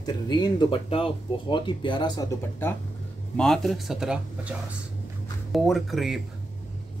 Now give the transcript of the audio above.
बेहतरीन दुपट्टा, बहुत ही प्यारा सा दुपट्टा, मात्र 1750। और क्रेप।